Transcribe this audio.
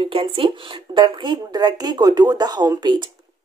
You can see directly go to the home page.